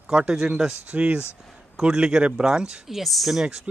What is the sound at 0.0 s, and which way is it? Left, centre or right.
Speech, right.